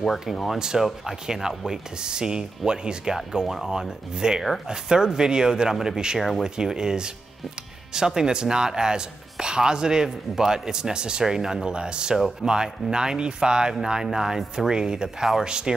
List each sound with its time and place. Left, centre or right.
0.0 s speech: centre
0.6 s speech: centre